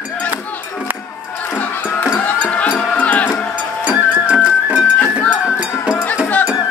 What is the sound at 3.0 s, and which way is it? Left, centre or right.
Cowbell, left.